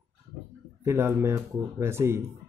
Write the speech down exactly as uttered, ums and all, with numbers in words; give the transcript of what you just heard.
फ़िलहाल मैं आपको वैसे ही।